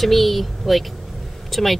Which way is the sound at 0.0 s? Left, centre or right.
Centre.